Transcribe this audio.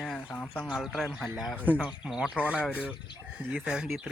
Samsung ultra ഒന്നും അല്ല, Motorola ഒരു G73.